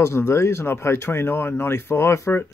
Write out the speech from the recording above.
Of these, and I paid $29.95 for it.